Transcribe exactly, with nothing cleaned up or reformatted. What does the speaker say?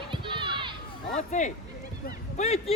Молодцы! Бить.